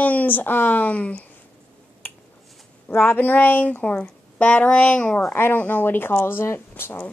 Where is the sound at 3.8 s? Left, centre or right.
Left.